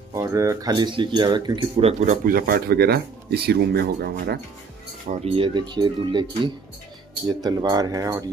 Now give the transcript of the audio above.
और खाली इसलिए किया हुआ है क्योंकि पूरा पूरा पूजा पाठ वगैरह इसी रूम में होगा हमारा। और ये देखिए दूल्हे की ये तलवार है और।